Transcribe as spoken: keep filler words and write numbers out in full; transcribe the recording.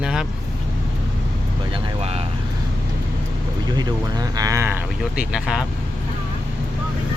นะครับ เปิดยังไงวะ เปิดวิทยุให้ดูนะ อ่า วิทยุติดนะครับ